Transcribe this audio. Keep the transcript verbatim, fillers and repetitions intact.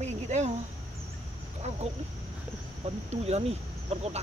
Nghĩ đấy hả? Ao cục. Con tu gì đó đi. Con con.